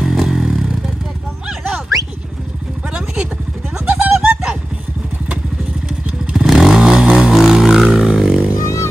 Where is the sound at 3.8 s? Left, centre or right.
Right.